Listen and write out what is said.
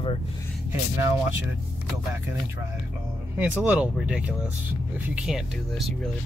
Hit. Now I want you to go back in and drive mode. I mean, it's a little ridiculous. If you can't do this, you really